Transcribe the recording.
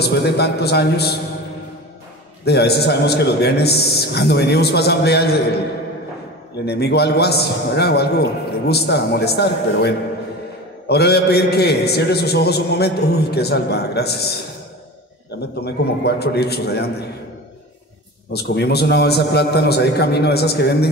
Después de tantos años, a veces sabemos que los viernes, cuando venimos para asamblea, el enemigo algo hace, ¿verdad? O algo le gusta molestar, pero bueno. Ahora le voy a pedir que cierre sus ojos un momento. Uy, qué salva, gracias. Ya me tomé como 4 litros allá donde. Nos comimos una bolsa de plátanos ahí camino, esas que venden.